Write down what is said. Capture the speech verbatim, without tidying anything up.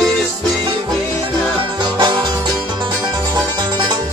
Miss me when I'm gone.